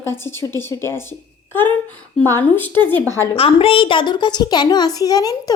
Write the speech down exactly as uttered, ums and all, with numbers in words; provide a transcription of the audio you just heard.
কাছে ছুটে ছুটে আসি, কারণ মানুষটা যে ভালো। আমরা এই দাদুর কাছে কেন আসি জানেন তো?